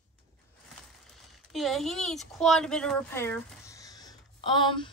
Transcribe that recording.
Yeah, he needs quite a bit of repair.